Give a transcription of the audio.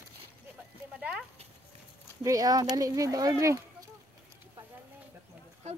Di mada? Dre, oh, dali, Dre, dool, Dre.